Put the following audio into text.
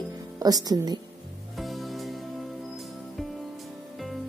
వస్తుంది.